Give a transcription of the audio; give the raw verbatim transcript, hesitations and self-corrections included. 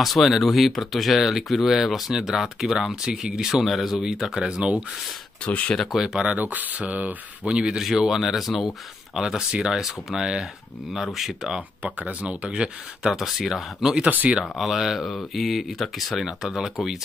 Má svoje neduhy, protože likviduje vlastně drátky v rámcích, i když jsou nerezový, tak reznou, což je takový paradox, oni vydrží a nereznou, ale ta síra je schopná je narušit a pak reznou, takže teda ta síra, no i ta síra, ale i, i ta kyselina, ta daleko víc.